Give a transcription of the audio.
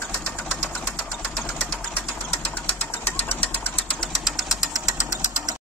(no speech)